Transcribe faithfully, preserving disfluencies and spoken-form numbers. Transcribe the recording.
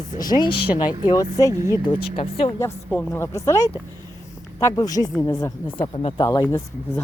Женщина і оце її дочка. Все, я вспомнила. Представляєте? Так би в житті не, за- не запам'ятала і не с- не.